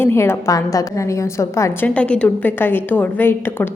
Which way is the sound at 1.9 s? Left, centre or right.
Centre.